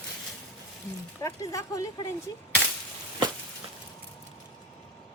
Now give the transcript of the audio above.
Practice दाखवली खड्यांची.